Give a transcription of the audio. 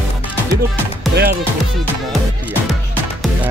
Diduk bayada kursi.